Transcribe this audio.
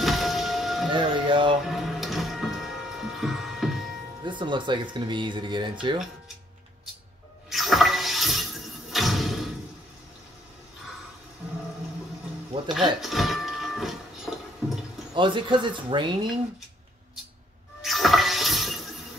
There we go. This one looks like it's going to be easy to get into. What the heck? Oh, is it because it's raining?